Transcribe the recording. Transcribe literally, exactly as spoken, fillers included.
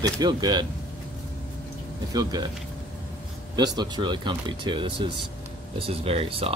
They feel good. They feel good. This looks really comfy too. This is this is very soft.